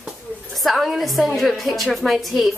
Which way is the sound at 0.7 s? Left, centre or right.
Centre.